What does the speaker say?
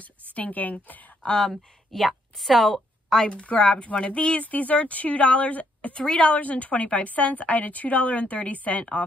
Stinking. Yeah, so I grabbed one of these. These are $2, $3.25. I had a $2.30 off.